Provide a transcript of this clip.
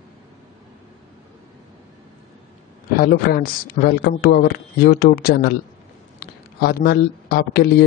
Hello friends, welcome to our YouTube channel. आज मैं आपके लिए